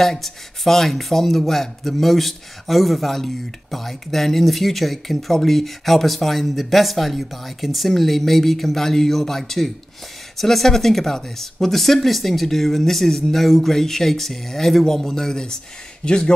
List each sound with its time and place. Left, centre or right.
0.0 s speech: centre
16.1 s a man's voice: left